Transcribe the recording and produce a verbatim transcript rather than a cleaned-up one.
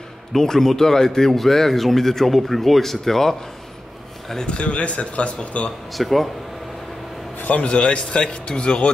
Donc le moteur a été ouvert, ils ont mis des turbos plus gros, et cetera. Elle est très vraie cette phrase pour toi. C'est quoi? From the racetrack to the road.